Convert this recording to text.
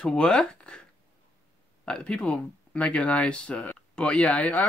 To work. Like, the people were mega nice. But yeah, I